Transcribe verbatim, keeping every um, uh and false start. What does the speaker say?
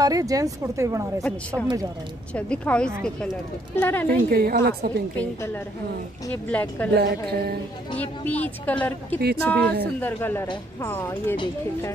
आ रही है, जेंट्स कुर्ते बना रहे हैं इसमें, सब में जा रहा है। अच्छा दिखाओ इसके कलर। कलर है ना, पिंक है, अलग सा pink pink colour है, ये ब्लैक कलर है, ये पीच कलर कितना सुंदर कलर है। हाँ ये देखिए।